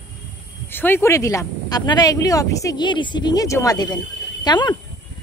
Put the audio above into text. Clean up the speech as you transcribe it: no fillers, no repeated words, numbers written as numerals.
সই করে দিলাম, আপনারা এগুলি অফিসে গিয়ে রিসিভিংয়ে জমা দেবেন, কেমন?